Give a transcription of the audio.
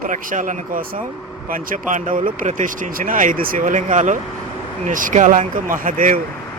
ప్రక్షాళన కోసం పంచపాండవులు ప్రతిష్ఠించిన 5 శివలింగాలు నిష్కలంక మహాదేవ్.